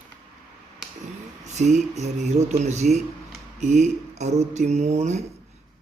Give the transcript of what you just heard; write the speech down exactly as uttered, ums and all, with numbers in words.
C sorry இருபத்தொன்று C E அறுபத்தி மூணு.